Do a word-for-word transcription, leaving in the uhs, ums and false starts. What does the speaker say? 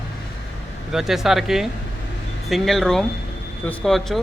ఇది వచ్చేసరికి single room చూసుకోవచ్చు.